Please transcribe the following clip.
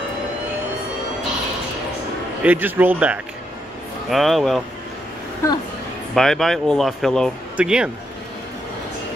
It just rolled back. Oh, well. Bye-bye, Olaf pillow. Again.